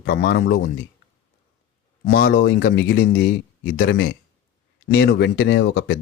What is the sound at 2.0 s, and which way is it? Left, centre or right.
Speech, left.